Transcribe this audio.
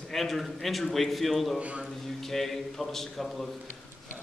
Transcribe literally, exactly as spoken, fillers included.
Andrew, Andrew Wakefield over in the U K published a couple of